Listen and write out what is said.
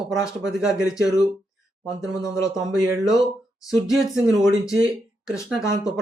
ఉపరాష్ట్రపతిగా గెలిచారు. 1997లో సుర్జీత్ సింగ్ను ఓడించి కృష్ణకాంత్ ఉప